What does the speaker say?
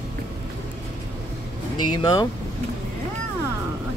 Nemo. Yeah.